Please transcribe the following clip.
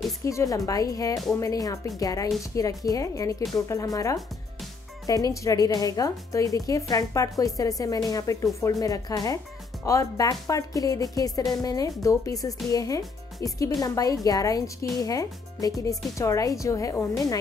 इसकी जो लंबाई है वो मैंने यहाँ पे 11 इंच की रखी है, यानी कि टोटल हमारा 10 इंच रेडी रहेगा। तो ये देखिए फ्रंट पार्ट को इस तरह से मैंने यहाँ पे 2 फोल्ड में रखा है और बैक पार्ट के लिए देखिए इस तरह मैंने 2 पीसेस लिए हैं। इसकी भी लंबाई 11 इंच की है, लेकिन इसकी चौड़ाई जो है वो हमने